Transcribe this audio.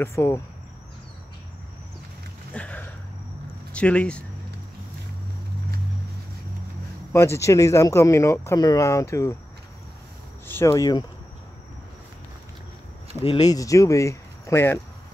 Beautiful chilies. Bunch of chilies. I'm coming around to show you the Leeds Jubie plant.